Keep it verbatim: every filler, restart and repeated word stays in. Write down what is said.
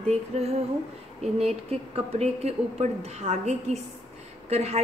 देख रहे हो ये नेट के कपड़े के ऊपर धागे की कढ़ाई।